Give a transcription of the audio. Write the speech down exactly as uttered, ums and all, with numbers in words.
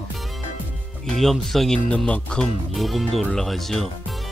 위험성이 있는 만큼 요금도 올라가죠.